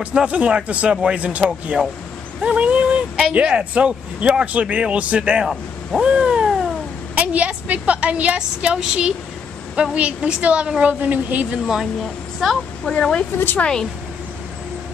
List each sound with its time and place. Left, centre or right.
0.0 s speech: centre
5.4 s speech: centre
6.0 s cat: centre
7.2 s speech: right
11.5 s speech: centre
12.8 s speech: centre